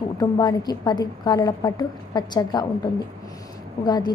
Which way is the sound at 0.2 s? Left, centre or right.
Centre.